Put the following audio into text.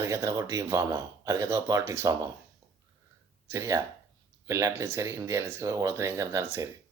அதுக்கேற்ற ஒரு team form ஆகும், அதுக்கேற்ற ஒரு பாலிடிக்ஸ் ஃபார்ம் ஆகும். சரியா? வெளிநாட்டிலையும் சரி, இந்தியாவிலையும் சரி, உலகத்தில் எங்கே இருந்தாலும் சரி.